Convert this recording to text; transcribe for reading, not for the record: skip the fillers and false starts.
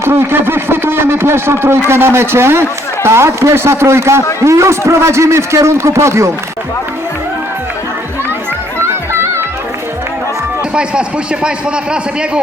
Trójkę, wychwytujemy pierwszą trójkę na mecie. Tak, pierwsza trójka i już prowadzimy w kierunku podium. Proszę Państwa, spójrzcie Państwo na trasę biegu.